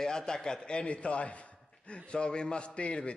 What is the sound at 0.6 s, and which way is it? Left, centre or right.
A man's voice, left.